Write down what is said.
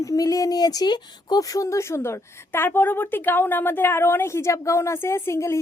মিলিয়ে নিয়েছি, খুব সুন্দর সুন্দর। তার পরবর্তী গাউন আমাদের আরো অনেক হিজাব গাউন আছে, সিঙ্গেল।